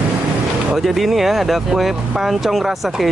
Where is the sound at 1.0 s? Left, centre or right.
Centre.